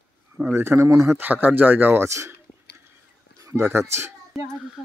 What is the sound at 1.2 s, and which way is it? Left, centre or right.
Speech, right.